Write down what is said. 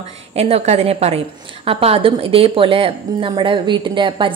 എന്നൊക്കെ അതിനെ പറയും. അപ്പോൾ അതും ഇതേപോലെ നമ്മുടെ വീട്ടിന്റെ